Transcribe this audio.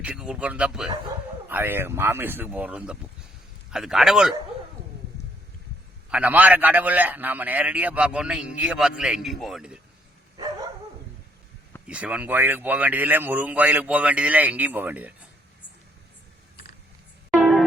கொடுக்கறது தப்பு, அதை மாமிசத்துக்கு போடுறதும் தப்பு. அது கடவுள். அந்த மாதிரி கடவுளை நாம் நேரடியாக பார்க்கணும்னா இங்கேயே பார்த்துக்கல, எங்கேயும் போக வேண்டியது. சிவன் கோயிலுக்கு போக வேண்டியதில்லை, முருகன் கோயிலுக்கு போக வேண்டியதில்லை, எங்கேயும் போக வேண்டியதில்லை.